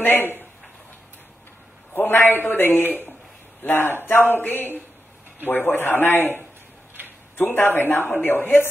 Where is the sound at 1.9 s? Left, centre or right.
Left.